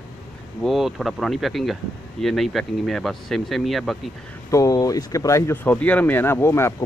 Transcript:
वो थोड़ा पुरानी पैकिंग है, ये नई पैकिंग में है, बस सेम सेम ही है बाकी। तो इसके प्राइस जो सऊदी अरब में है ना, वो मैं आपको।